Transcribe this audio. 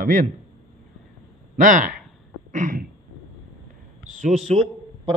Amin. Nah, susuk.